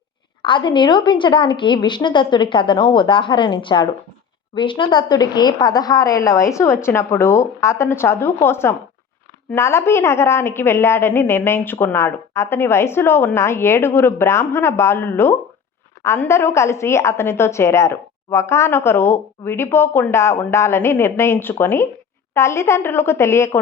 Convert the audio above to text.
అది నిరూపించడానికి విష్ణుదత్తుడి కథను ఉదాహరణించాడు. విష్ణుదత్తుడికి 16 ఏళ్ల వయసు వచ్చినప్పుడు అతను చదువు కోసం నలభీ నగరానికి వెళ్ళాడని నిర్ణయించుకున్నాడు. అతని వయసులో ఉన్న 7 బ్రాహ్మణ బాలుళ్ళు అందరూ కలిసి అతనితో చేరారు. ఒకనొకరు విడిపోకుండా ఉండాలని నిర్ణయించుకొని తల్లిదండ్రులకు తెలియకుండా.